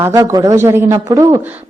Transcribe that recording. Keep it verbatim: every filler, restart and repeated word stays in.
బాగా గొడవ జరిగినప్పుడు.